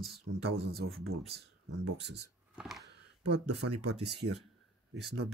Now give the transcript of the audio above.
And thousands of bulbs and boxes. But the funny part is here. It's not.